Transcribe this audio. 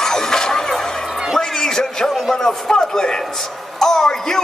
Ladies and gentlemen of Fuddlins, are you